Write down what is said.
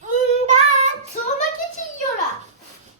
İmdat! Soğumak için yiyorlar.